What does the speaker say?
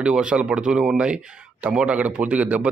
వర్షాలు పడుతూనే ఉన్నాయి. టమోటా అక్కడ పూర్తిగా దెబ్బ.